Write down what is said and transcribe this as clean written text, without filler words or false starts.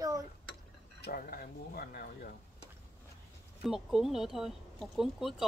Rồi. Cho ai muốn anh nào giờ? Một cuốn nữa thôi, một cuốn cuối cùng.